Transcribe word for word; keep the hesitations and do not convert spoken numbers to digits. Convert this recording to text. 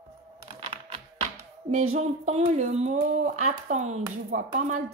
Mais j'entends le mot attendre. Je vois pas mal.